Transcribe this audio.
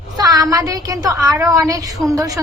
তো আমাদের কিন্তু আরো অনেক সুন্দর।